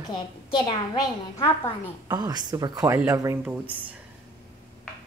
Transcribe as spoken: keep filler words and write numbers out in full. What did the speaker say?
Could get on rain and hop on it. Oh, super cool. I love rain boots.